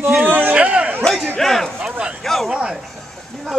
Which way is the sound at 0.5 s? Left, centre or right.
Right.